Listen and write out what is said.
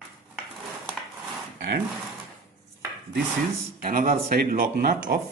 And this is another side lock nut of